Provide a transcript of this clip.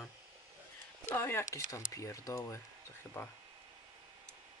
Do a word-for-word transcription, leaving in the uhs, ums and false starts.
No, jakieś tam pierdoły, to chyba.